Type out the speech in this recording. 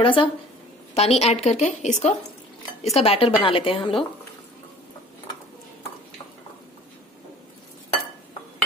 थोड़ा सा पानी ऐड करके इसका बैटर बना लेते हैं हम लोग।